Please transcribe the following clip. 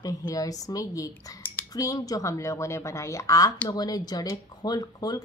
Hairs में ये cream जो हम लोगों ने बनाई है, आप लोगों ने जड़ें खोल खोल।